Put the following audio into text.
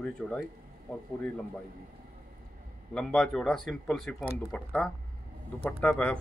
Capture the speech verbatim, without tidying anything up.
पूरी चौड़ाई और पूरी लंबाई भी, लंबा चौड़ा सिंपल शिफॉन दुपट्टा, दुपट्टा पे है।